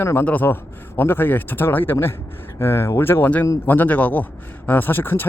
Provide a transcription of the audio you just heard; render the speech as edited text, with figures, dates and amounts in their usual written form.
만들어서 완벽하게 접착을 하기 때문에 올 제거 완전 제거하고 사실 큰 차이.